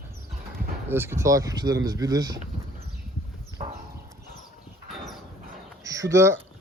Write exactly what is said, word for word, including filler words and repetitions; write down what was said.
Eski takipçilerimiz bilir. Şu da.